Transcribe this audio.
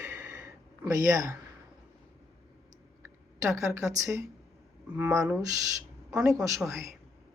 ভাইয়া, টাকার কাছে মানুষ অনেক অসহায়।